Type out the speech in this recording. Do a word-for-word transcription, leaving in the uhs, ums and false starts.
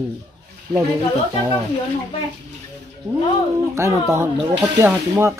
Lo được cái to. Cái mà to nó có tiền hả chúng mà.